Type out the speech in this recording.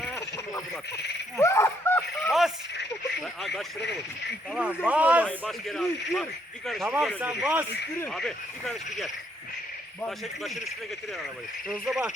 Şimdi oldu bak. Bas. Taş şuraya bak. Tamam bas. Ay bas geri abi. Bak, bir karış bir gel Tamam sen önce. bas. Abi bir karış bir gel. Taşın üstüne getir arabayı. Hızlı bak.